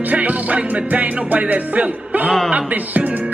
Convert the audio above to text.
Don't nobody wanna die, ain't nobody that silly. I've been shooting.